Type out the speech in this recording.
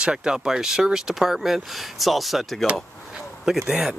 Checked out by your service department. It's all set to go. Look at that.